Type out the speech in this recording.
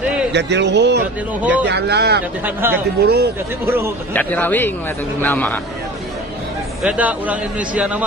Jatiluhur, Jatiluhur, Jati Handap, Jati Handap, Jati Buruk. Jati Buruk. Jatirawing lah itu nama. Beda orang Indonesia nama.